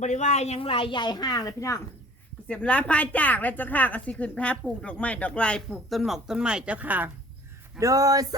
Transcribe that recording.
บ่ได้ว่าหยังหลายใหญ่ห่างเลยพี่น้อง เสียมลาพาจากแล้วเจ้าค่ะ ก็สิขึ้นไปหาปลูกดอกไม้ดอกลาย ปลูกต้นหมอกต้นไม้เจ้าค่ะ โดยส